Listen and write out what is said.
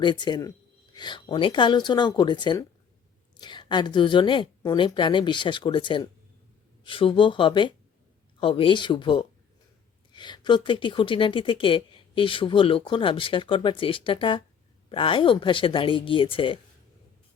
করেছেন, অনেক আলোচনাও করেছেন, আর দুজনে মনে প্রাণে বিশ্বাস করেছেন শুভ হবে, হবেই শুভ। প্রত্যেকটি খুঁটিনাটি থেকে এই শুভ লক্ষণ আবিষ্কার করবার চেষ্টাটা প্রায় অভ্যাসে দাঁড়িয়ে গিয়েছে।